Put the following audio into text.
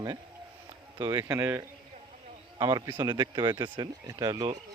তো এখানে আমার পিছনে দেখতে পাইতেছেন, এটা হলো